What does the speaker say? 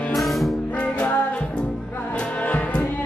They got it right.